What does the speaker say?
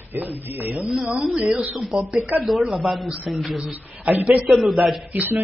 Eu não, eu sou um pobre pecador lavado no sangue de Jesus. A gente pensa que é humildade. Isso não.